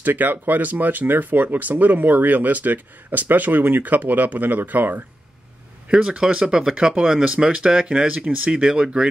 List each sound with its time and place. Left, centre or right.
0.0 s speech: right
5.9 s speech: centre